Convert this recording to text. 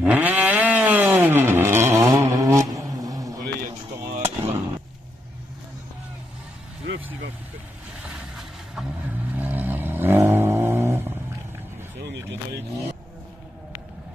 Allez, il y a du temps à... L'œuf, il va couper. On est déjà dans les.